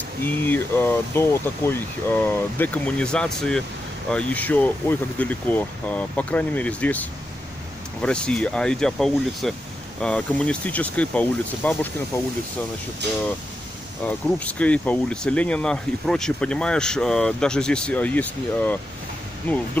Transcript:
И до такой декоммунизации еще ой как далеко, по крайней мере здесь, в России. А идя по улице Коммунистической, по улице Бабушкина, по улице, значит, Крупской, по улице Ленина и прочее, понимаешь, даже здесь есть, ну, в